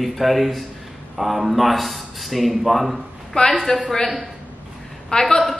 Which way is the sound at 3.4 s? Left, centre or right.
Left.